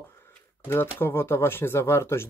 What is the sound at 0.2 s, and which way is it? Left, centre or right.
Speech, left.